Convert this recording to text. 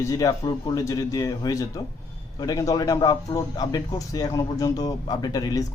BGD upload করলে যেটা দিয়ে হয়ে যেত। তো এটা কিন্তু অলরেডি আমরা আপডেট করছি, এখনো পর্যন্ত আপডেটটা রিলিজ।